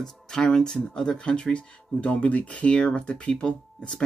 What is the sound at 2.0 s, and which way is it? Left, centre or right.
A man's voice, left.